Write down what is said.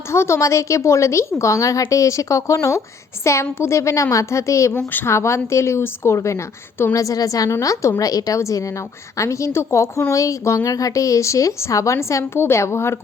কথাও তোমাদেরকে বলে দিই, গঙ্গার ঘাটে এসে কখনো শ্যাম্পু দেবে না মাথাতে এবং সাবান তেল ইউজ করবে না। তোমরা যারা জানো না তোমরা এটাও জেনে নাও। আমি কিন্তু কখনোই গঙ্গার ঘাটে এসে সাবান শ্যাম্পু ব্যবহার।